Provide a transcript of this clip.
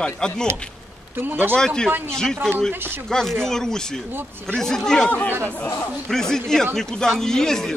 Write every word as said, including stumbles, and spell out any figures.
Одно. Тому наша Давайте жить, как, как в Беларуси. Президент, президент никуда не ездит.